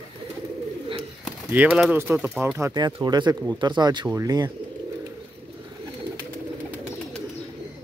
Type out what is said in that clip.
ये वाला दोस्तों तपा उठाते हैं, थोड़े से कबूतर साथ छोड़ लिए हैं।